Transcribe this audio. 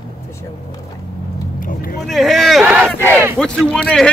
to show for life. What you want to hear? Justice! What you want to hear?